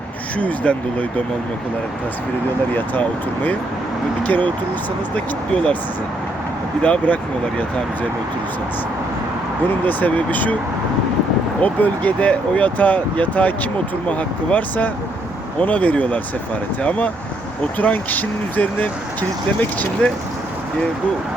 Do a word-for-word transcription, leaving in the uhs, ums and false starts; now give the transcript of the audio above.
Şu yüzden dolayı domalmak olarak tasvir ediyorlar yatağa oturmayı. Ve bir kere oturursanız da kilitliyorlar sizi. Bir daha bırakmıyorlar yatağın üzerine oturursanız. Bunun da sebebi şu. O bölgede o yatağa, yatağa kim oturma hakkı varsa ona veriyorlar sefareti. Ama oturan kişinin üzerine kilitlemek için de e, bu.